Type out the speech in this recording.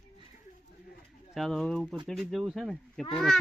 ચાલો, હવે ઉપર ચડી જવું છે ને કે પોરો?